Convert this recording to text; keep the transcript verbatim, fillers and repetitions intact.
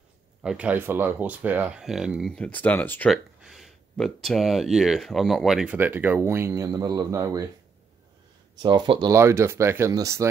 Okay for low horsepower, and it's done its trick. But uh, yeah, I'm not waiting for that to go wing in the middle of nowhere. So I've put the low diff back in this thing.